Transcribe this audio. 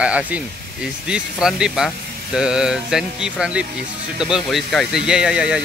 I asked him, is this front lip, the Zenki front lip is suitable for this car? He said, yeah.